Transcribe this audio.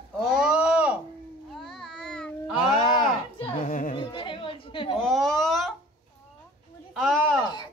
অ আ অ আ।